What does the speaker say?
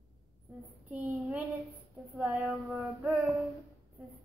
15 minutes to fly over a bird.